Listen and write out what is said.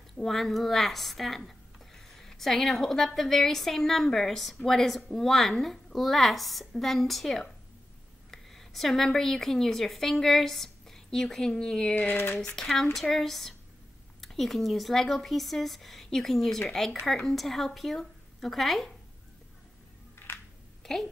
One less than. So I'm going to hold up the very same numbers. What is 1 less than 2? So remember, you can use your fingers, you can use counters, you can use Lego pieces, you can use your egg carton to help you, okay? Okay,